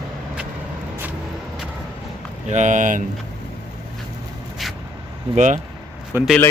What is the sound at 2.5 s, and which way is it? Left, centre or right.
Speech, right.